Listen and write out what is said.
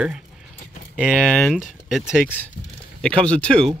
And it comes with two.